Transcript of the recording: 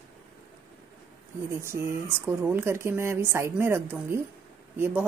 ये देखिए, इसको रोल करके मैं अभी साइड में रख दूंगी। ये बहुत